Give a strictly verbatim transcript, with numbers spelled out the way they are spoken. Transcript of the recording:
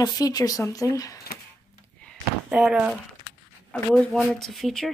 Feature something that uh, I've always wanted to feature.